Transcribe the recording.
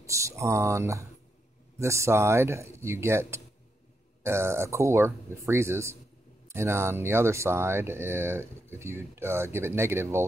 On this side, you get a cooler, it freezes, and on the other side, if you give it negative